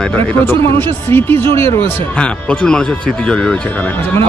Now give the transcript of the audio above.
এটা প্রচুর মানুষের স্মৃতি জড়িয়ে রয়েছে। হ্যাঁ, প্রচুর মানুষের স্মৃতি জড়িয়ে রয়েছে এখানে। মানে।